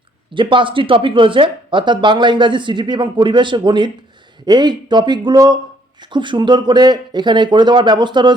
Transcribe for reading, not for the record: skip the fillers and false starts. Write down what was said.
যে পাঁচটি টপিক রয়েছে, অর্থাৎ বাংলা, ইংরাজি, সিডিপি এবং পরিবেশ, গণিত, এই টপিকগুলো খুব সুন্দর করে এখানে করে দেওয়ার ব্যবস্থা রয়েছে।